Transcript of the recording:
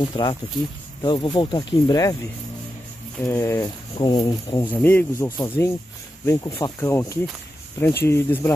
Um trato aqui. Então eu vou voltar aqui em breve, com os amigos ou sozinho. Vem com o facão aqui pra gente desbravar.